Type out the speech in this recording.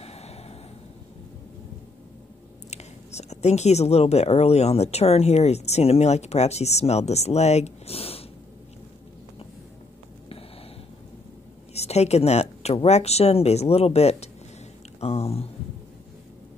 So I think he's a little bit early on the turn here. It seemed to me like perhaps he smelled this leg. He's taken that direction, but he's a little bit